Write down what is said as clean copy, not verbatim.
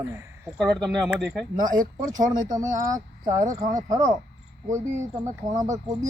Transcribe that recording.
કોકરવાડ તમને આમાં દેખાય? ના, એક પણ છોડ નહીં. તમે આ ચારે ખાણે ફરો, કોઈ બી તમે ખૂણા પર કોઈ બી.